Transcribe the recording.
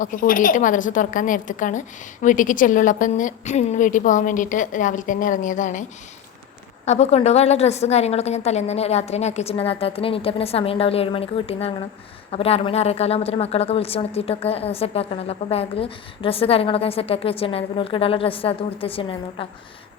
ഒക്കെ കൂടിയിട്ട് മദ്രസ തുറക്കാൻ നേരത്തേക്കാണ് വീട്ടിലേക്ക് ചെല്ലുള്ളൂ. അപ്പോൾ ഇന്ന് വീട്ടിൽ പോകാൻ വേണ്ടിയിട്ട് രാവിലെ തന്നെ ഇറങ്ങിയതാണ്. അപ്പോൾ കൊണ്ടുപോകാനുള്ള ഡ്രസ്സും കാര്യങ്ങളൊക്കെ ഞാൻ തലേന്ന് തന്നെ രാത്രി തന്നെ ആക്കി വെച്ചിട്ടുണ്ടായിരുന്നു. അത്താഴത്തിന് എണീറ്റാൽ പിന്നെ സമയം ഉണ്ടാവില്ല, 7 മണിക്ക് വീട്ടിൽ നിന്ന് ഇറങ്ങണം. അപ്പോൾ ഒരു 6 മണി 6:15 ആകുമ്പോഴത്തേന് മക്കളൊക്കെ വിളിച്ച് ഉണർത്തിയിട്ടൊക്കെ സെറ്റാക്കണമല്ലോ. അപ്പോൾ ബാഗിൽ ഡ്രസ്സ് കാര്യങ്ങളൊക്കെ ഞാൻ സെറ്റാക്കി വെച്ചിട്ടുണ്ടായിരുന്നു. പിന്നെ അവർക്ക് ഇടാനുള്ള ഡ്രസ്സ് അതും എടുത്ത് വെച്ചിട്ടുണ്ടായിരുന്നു കേട്ടോ.